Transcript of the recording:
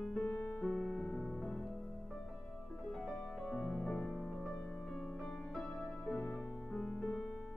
(no speech)